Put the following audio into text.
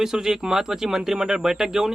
रोजी एक महत्त्वाची मंत्रिमंडळ बैठक घेऊन.